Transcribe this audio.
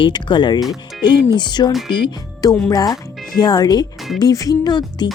Red কালারের। এই মিশ্রণটি তোমরা হেয়ারে বিভিন্ন দিক।